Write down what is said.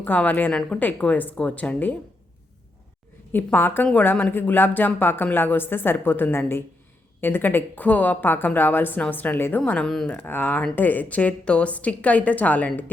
కావాలి అని అనుకుంటే ఎక్కువ వేసుకోవచ్చండి. ఈ పాకం కూడా మనకి గులాబ్ జామ్ పాకం లాగా వస్తే సరిపోతుందండి. ఎందుకంటే ఎక్కువ పాకం రావాల్సిన అవసరం లేదు. మనం అంటే చేత్తో స్టిక్ అయితే చాలండి.